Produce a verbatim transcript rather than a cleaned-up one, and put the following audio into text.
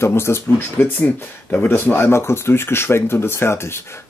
Da muss das Blut spritzen, da wird das nur einmal kurz durchgeschwenkt und ist fertig.